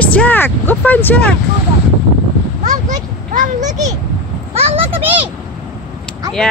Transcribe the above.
Jack? Go find Jack. Mom, look. Mom, looky. Mom, look at me. Yeah.